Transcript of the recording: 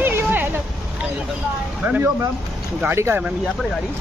Ma'am, यो ma'am. गाड़ी का है मैम, यहाँ पर है गाड़ी।